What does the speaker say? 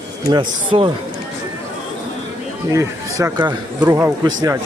Мясо і всяка друга вкуснятина.